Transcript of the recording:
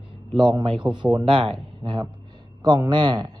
ลองไมโครโฟนได้นะครับ กล้องหน้า